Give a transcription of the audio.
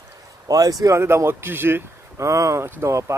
Ouais, ici, rentré dans mon QG. Ah, je suis dans mon.